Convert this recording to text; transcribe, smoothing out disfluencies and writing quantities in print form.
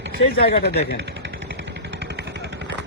সেই জায়গাটা দেখেন।